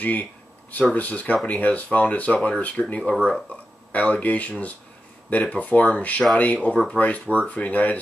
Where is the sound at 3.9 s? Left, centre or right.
Left.